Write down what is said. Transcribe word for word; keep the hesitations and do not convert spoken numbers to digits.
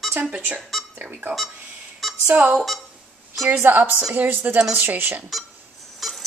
Temperature. There we go. So here's the ups, here's the demonstration.